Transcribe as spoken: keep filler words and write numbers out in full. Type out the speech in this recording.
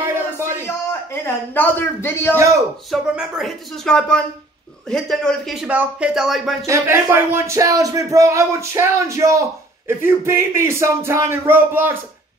All right, everybody. See y'all in another video. Yo. So remember, hit the subscribe button, hit that notification bell, hit that like button. If anybody want to challenge me, bro, I will challenge y'all. If you beat me sometime in Roblox,